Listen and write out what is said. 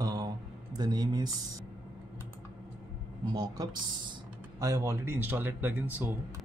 The name is Moqups. I have already installed that plugin, so